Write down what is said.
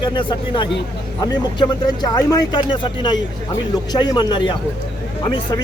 करण्यासाठी नाही, आम्ही मुख्यमंत्र्यांची आईमाई काढण्यासाठी नाही, आम्ही लोकशाही मानणारी आहोत. आम्ही.